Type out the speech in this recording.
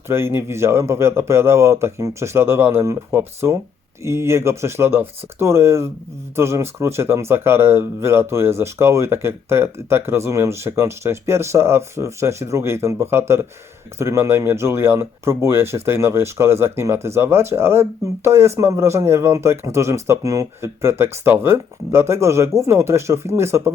Której nie widziałem, opowiadała o takim prześladowanym chłopcu i jego prześladowcy, który w dużym skrócie tam za karę wylatuje ze szkoły i tak rozumiem, że się kończy część pierwsza, a w części drugiej ten bohater, który ma na imię Julian, próbuje się w tej nowej szkole zaklimatyzować, ale to jest, mam wrażenie, wątek w dużym stopniu pretekstowy, dlatego że główną treścią filmu jest opowieść